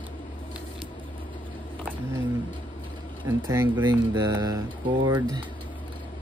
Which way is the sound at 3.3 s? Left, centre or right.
Centre.